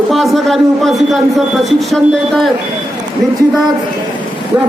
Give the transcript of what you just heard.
उपासक आणि उपासिकांचं प्रशिक्षण देत आहेत. निश्चितच या.